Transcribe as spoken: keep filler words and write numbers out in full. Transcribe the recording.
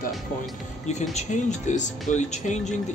That point. You can change this by changing the